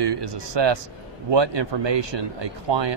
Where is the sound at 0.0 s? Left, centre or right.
Right.